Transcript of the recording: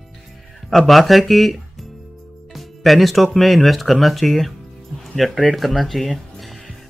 अब बात है कि पेनी स्टॉक में इन्वेस्ट करना चाहिए या ट्रेड करना चाहिए।